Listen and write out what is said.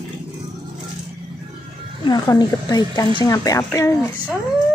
Ngakoni kebaikan sing apik-apik ae wis.